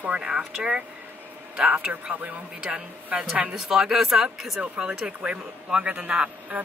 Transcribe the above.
Before and after. The after probably won't be done by the time this vlog goes up because it will probably take way longer than that.